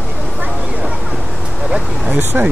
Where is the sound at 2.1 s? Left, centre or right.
Right.